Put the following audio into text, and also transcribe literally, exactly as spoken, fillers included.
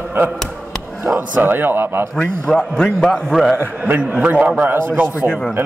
Don't say that, you're not that bad. Bring Bra- bring back Brett. Bring, bring back Brett as a golf forgiven.